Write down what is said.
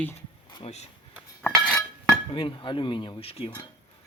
Ось. Він алюмінієвий шків.